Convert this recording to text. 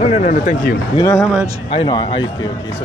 No, thank you. You know how much? I know, okay. It's